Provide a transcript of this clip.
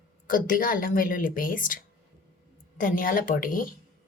కొద్దిగా అల్లం వెల్లుల్లి పేస్ట్, ధనియాల పొడి.